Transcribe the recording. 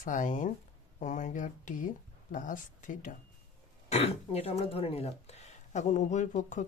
Sine omega t plus theta, এটা আমরা ধরে নিলাম। এখন উভয় পক্ষ।